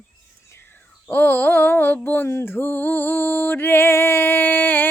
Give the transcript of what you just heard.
ও বন্ধু রে।